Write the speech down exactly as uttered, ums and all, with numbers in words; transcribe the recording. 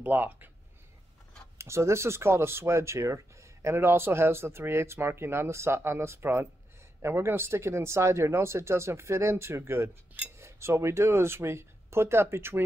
Block. So this is called a swedge here, and it also has the three eighths marking on the on the front. And we're gonna stick it inside here. Notice it doesn't fit in too good. So what we do is we put that between.